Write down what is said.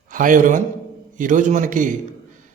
hi everyone, ఈరోజు మనకి